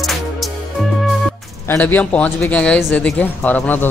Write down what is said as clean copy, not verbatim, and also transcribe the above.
And अभी हम पहुंच भी गए गाइस, ये देखिए, और अपना दोस्त।